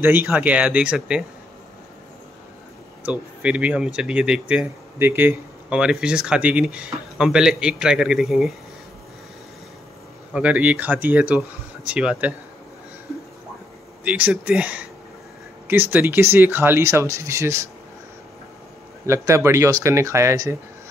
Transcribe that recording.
दही खा के आया, देख सकते हैं। तो फिर भी हम चलिए देखते हैं, देखे हमारी फिशेस खाती है कि नहीं। हम पहले एक ट्राई करके देखेंगे, अगर ये खाती है तो अच्छी बात है। देख सकते हैं किस तरीके से ये खा ली सब फिशेस। लगता है बड़ी ऑस्कर ने खाया इसे।